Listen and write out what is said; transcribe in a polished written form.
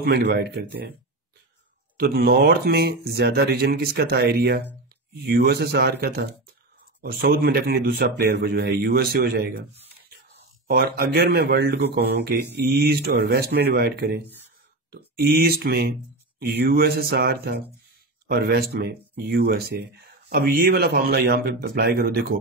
में डिवाइड करते हैं तो नॉर्थ में ज्यादा रीजन किसका था, एरिया यूएसएसआर का था, और साउथ में डेफिनेटली दूसरा प्लेयर वो जो है यूएसए हो जाएगा। और अगर मैं वर्ल्ड को कहूँ कि ईस्ट और वेस्ट में डिवाइड करें तो ईस्ट में यूएसएसआर था और वेस्ट में यूएसए। अब ये वाला फॉर्मूला यहाँ पे अप्लाई करो, देखो।